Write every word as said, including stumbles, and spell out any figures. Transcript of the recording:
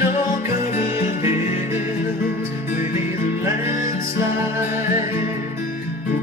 Snow-covered hills, we need a landslide.